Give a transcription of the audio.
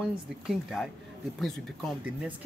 Once the king die, the prince will become the next king.